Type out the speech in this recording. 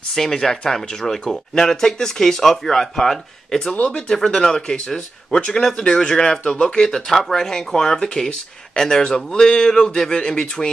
Same exact time, which is really cool. Now to take this case off your iPod, it's a little bit different than other cases. What you're going to have to do is you're going to have to locate the top right hand corner of the case, and there's a little divot in between.